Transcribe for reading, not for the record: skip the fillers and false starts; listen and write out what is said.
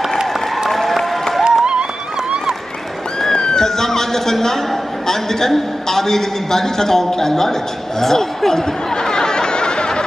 ከዛም አለፈና አንድ ቀን አቤል የሚባል ልጅ ተታወቂያለሁ አለች።